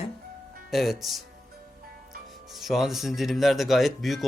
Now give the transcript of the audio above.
Evet. Şu anda sizin dilimler de gayet büyük.